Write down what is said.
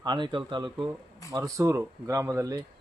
ಆನೇಕಲ್ ತಾಲೂಕು ಮರಸೂರು ಗ್ರಾಮದಲ್ಲಿ.